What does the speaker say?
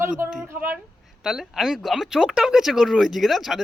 গরুর খাবার। তাহলে আমার চোখটাও গেছে গরুর ওইদিকে, দেখ ছাদে।